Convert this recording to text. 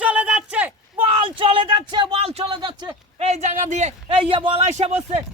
চলে যাচ্ছে, বল চলে যাচ্ছে, বল চলে যাচ্ছে। এই জায়গা দিয়ে এই যে বল আইসা বসছে।